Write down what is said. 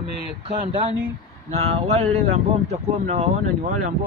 Wamekaa ndani, na wale ambao mtakuwa mnawaona ni wale ambao.